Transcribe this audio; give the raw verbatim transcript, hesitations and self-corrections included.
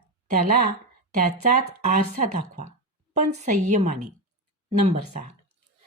त्याला त्याचाच आरसा दाखवा, पण संयमाने. नंबर सहा.